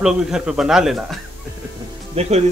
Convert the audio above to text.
लोग भी घर पे बना लेना। देखो।